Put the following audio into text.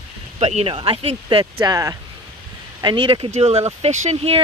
But you know, I think that Anita could do a little fishing here.